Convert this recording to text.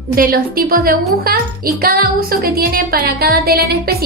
De los tipos de aguja y cada uso que tiene para cada tela en específico.